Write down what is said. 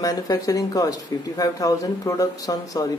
Manufacturing cost 55,000, production, sorry.